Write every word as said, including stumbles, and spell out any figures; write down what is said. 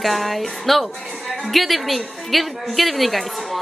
Guys. No. Good evening. Good, good evening, guys.